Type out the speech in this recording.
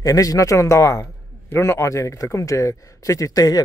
Es nej tsis noj tshuaj ntau ntau a? Lub no os ces thaum koj ntses seb ci teg.